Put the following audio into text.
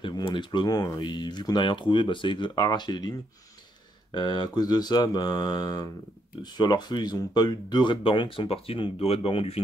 Mais bon, en explosant, vu qu'on n'a rien trouvé, bah, ça a arraché les lignes. À cause de ça, ben, sur leur feu, ils n'ont pas eu deux Red Barons qui sont partis, donc deux Red Barons du.